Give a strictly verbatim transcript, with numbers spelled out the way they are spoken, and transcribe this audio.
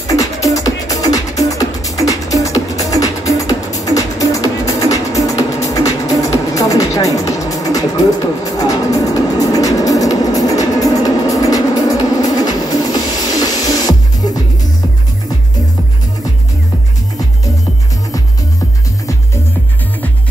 Something changed. A group of um, hippies.